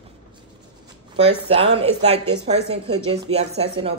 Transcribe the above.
For some, it's like this person could just be obsessing over